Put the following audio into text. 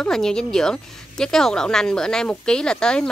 Rất là nhiều dinh dưỡng. Chứ cái hột đậu nành bữa nay 1 ký là tới.